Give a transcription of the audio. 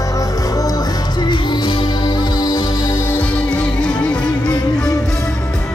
했지.